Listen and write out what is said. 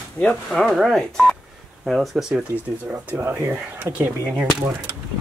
Yep, all right. All right, let's go see what these dudes are up to out here. I can't be in here anymore.